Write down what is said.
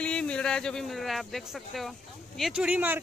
लिए मिल रहा है जो भी मिल रहा है, आप देख सकते हो। ये चूड़ी मार्केट।